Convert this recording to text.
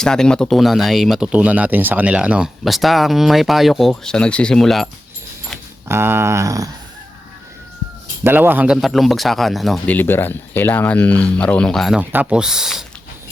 Nating matutunan ay matutunan natin sa kanila, ano. Basta ang may payo ko sa nagsisimula, dalawa hanggang tatlong bagsakan, ano, deliveran. Kailangan marunong ka, ano. Tapos